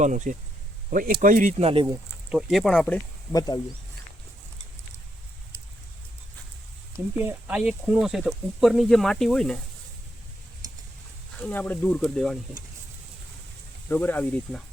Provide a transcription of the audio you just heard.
લેવાનું છે. હવે એ કઈ રીતના લેવું તો એ પણ આપણે બતાવીએ. કેમ કે આ એક ખૂણો છે તો ઉપરની જે માટી હોય ને એને આપણે દૂર કરી દેવાની છે, બરોબર, આવી રીતના.